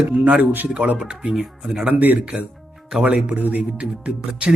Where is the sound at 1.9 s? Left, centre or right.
Right.